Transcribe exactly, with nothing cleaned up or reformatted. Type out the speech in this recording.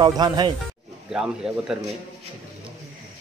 प्रावधान है। ग्राम हीरापथर में।